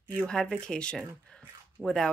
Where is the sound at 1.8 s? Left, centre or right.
Right.